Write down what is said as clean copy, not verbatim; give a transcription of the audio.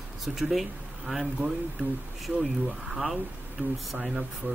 So today I am going to show you how to sign up for